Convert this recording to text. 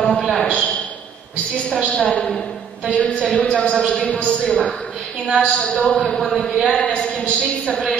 Промовляєш. Усі страждання даються людям завжди по силах, і наше довге поневіряння скінчиться врешті.